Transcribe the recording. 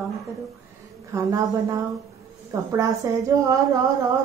काम करो, खाना बनाओ, कपड़ा सहेजो और।